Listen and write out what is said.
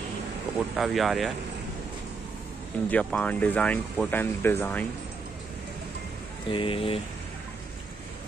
کبوٹا وی آ رہیا in Japan design, Kubota in design. تے۔